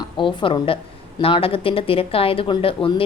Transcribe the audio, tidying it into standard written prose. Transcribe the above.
ഓഫറുണ്ട്. നാടകത്തിന്റെ തിരക്കായതുകൊണ്ട്.